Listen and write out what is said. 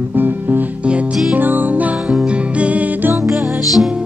Y a-t-il en moi des dents cachées?